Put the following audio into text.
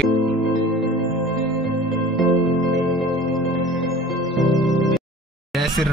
Jai Shri.